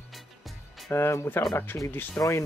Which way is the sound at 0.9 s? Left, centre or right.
Left.